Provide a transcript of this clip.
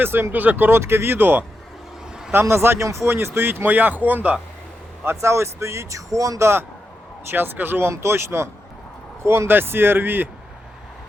Записуємо дуже коротке відео. Там на задньому фоні стоїть моя Honda. А це ось стоїть Honda, зараз скажу вам точно, Honda CR-V.